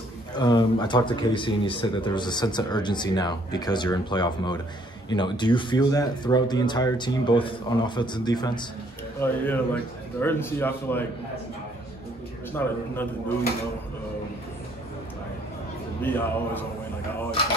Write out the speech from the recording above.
I talked to Casey and he said that there was a sense of urgency now because you're in playoff mode. You know, do you feel that throughout the entire team, both on offense and defense? Yeah, like the urgency, I feel like it's not nothing new, you know. Like for me, I always want to win. Like I always